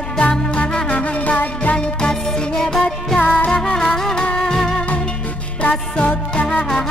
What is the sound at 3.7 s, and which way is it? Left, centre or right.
Music, centre.